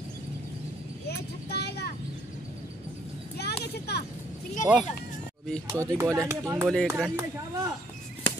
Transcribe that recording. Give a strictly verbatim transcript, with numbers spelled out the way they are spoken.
ये छक्का आएगा, ये आगे छक्का, सिंगल। अभी चौथी बॉल है, तीन बॉल है एक रन।